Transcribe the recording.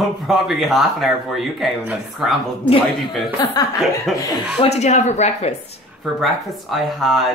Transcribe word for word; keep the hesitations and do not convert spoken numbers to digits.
Probably half an hour before you came and then scrambled and tidy bits. What did you have for breakfast? For breakfast, I had.